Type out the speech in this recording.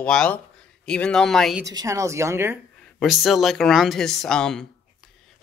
While. Even though my YouTube channel is younger, we're still like around his.